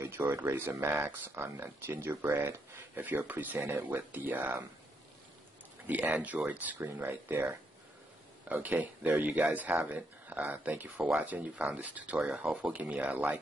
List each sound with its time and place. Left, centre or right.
0.0 s speech: right
3.0 s speech: right
5.9 s speech: right
8.5 s speech: right
12.2 s speech: centre